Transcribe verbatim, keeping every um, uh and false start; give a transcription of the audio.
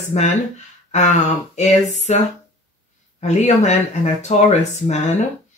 Man um, is a Leo man and a Taurus man.